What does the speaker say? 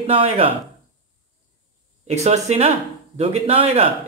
कितना होएगा? 180 ना, 2 कितना होएगा?